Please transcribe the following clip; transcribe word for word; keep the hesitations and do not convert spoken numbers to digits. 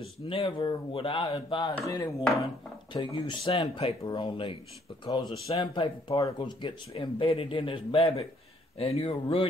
Never would I advise anyone to use sandpaper on these, because the sandpaper particles gets embedded in this babbitt and you'll ruin.